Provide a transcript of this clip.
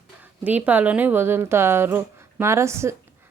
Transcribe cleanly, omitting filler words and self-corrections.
దీపాలను వదులుతారు.